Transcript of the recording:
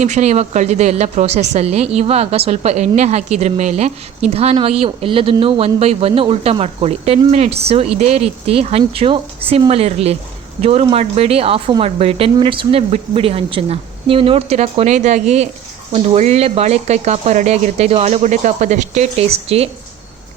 ನಿಮಿಷನೇ ಇವಾಗ ಕಳೆದಿದೆ ಎಲ್ಲ ಪ್ರೋಸೆಸ್ಸಲ್ಲಿ. ಇವಾಗ ಸ್ವಲ್ಪ ಎಣ್ಣೆ ಹಾಕಿದ್ರ ಮೇಲೆ ನಿಧಾನವಾಗಿ ಎಲ್ಲದನ್ನೂ one by one ಉಲ್ಟಾ ಮಾಡ್ಕೊಳ್ಳಿ. 10 ಮಿನಿಟ್ಸು ಇದೇ ರೀತಿ ಹಂಚು ಸಿಮ್ಮಲ್ಲಿರಲಿ, ಜೋರು ಮಾಡಬೇಡಿ, ಆಫು ಮಾಡಬೇಡಿ. 10 ಮಿನಿಟ್ಸ್ ಸುಮ್ಮನೆ ಬಿಟ್ಬಿಡಿ ಹಂಚನ್ನು. ನೀವು ನೋಡ್ತೀರಾ, ಕೊನೆಯದಾಗಿ ಒಂದು ಒಳ್ಳೆ ಬಾಳೆಕಾಯಿ ಕಾಪ ರೆಡಿಯಾಗಿರುತ್ತೆ. ಇದು ಆಲೂಗಡ್ಡೆ ಕಾಪದಷ್ಟೇ ಟೇಸ್ಟಿ.